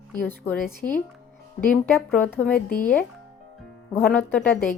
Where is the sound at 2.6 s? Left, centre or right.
Left.